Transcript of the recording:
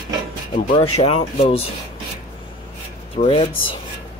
And brush out those threads.